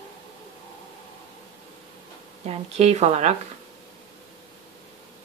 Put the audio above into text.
Yani keyif alarak.